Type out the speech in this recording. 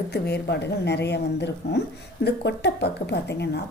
கருத்து வேறுபாடுகள் நிறைய வந்திருக்கும். இந்த கொட்டைப்பாக்கு பார்த்திங்கன்னா